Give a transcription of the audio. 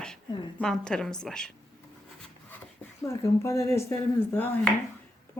Evet. Mantarımız var. Bakın patateslerimiz de aynı.